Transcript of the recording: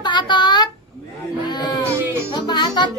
Pak Atot. Nah, Pak Atot.